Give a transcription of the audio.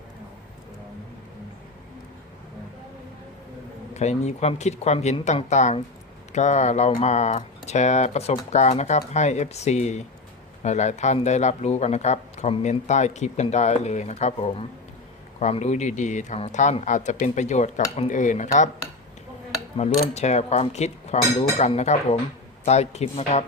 ใครมีความคิดความเห็นต่างๆ ก็เรามาแชร์ประสบการณ์นะครับให้ FC หลายๆท่านได้รับรู้กันนะครับ คอมเมนต์ใต้คลิปกันได้เลยนะครับผม ความรู้ดีๆของท่านอาจจะเป็นประโยชน์กับคนอื่นนะครับ มาร่วมแชร์ความคิดความรู้กันนะครับผมใต้คลิปนะครับ